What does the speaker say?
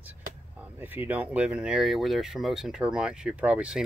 If you don't live in an area where there's Formosan termites, you've probably seen